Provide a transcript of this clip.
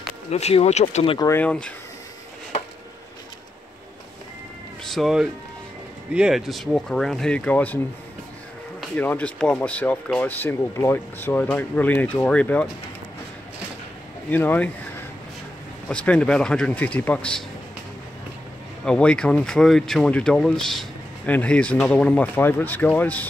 And a few I dropped on the ground. So yeah, just walk around here, guys, and you know, I'm just by myself, guys, single bloke, so I don't really need to worry about, you know, I spend about 150 bucks a week on food, $200. And here's another one of my favorites, guys.